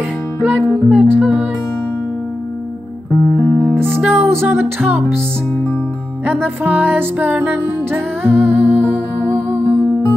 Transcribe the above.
Black matter. The snow's on the tops and the fire's burning down.